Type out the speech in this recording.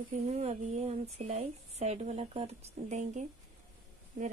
हूँ। अभी ये हम सिलाई साइड वाला कर देंगे। मेरा।